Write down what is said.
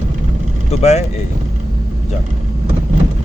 Tubai, jack.